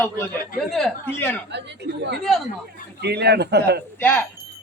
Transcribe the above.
போகுது. எது? கல்யாணம். கல்யாணமா? கல்யாணம். ஏ.